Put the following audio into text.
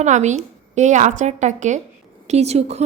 আমি এই আচারটাকে কিছুক্ষণ।